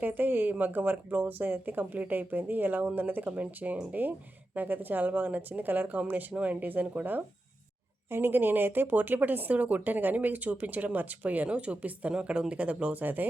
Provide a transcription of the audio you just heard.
అయితే ఈ మగ్గం వర్క్ బ్లౌజ్ అయితే కంప్లీట్ అయిపోయింది. ఎలా ఉందన్నది కమెంట్ చేయండి. నాకైతే చాలా బాగా నచ్చింది colour combination and design కూడా. అండ్ ఇంకా నేనైతే పోట్లీ బటన్స్ కూడా కుట్టాను, కానీ మీకు చూపించడం మర్చిపోయాను. చూపిస్తాను, అక్కడ ఉంది కదా బ్లౌజ్ అదే.